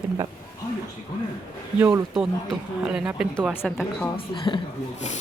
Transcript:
เป็นแบบ Joulutonttu อะไรนะ เป็นตัวซานตาคลอส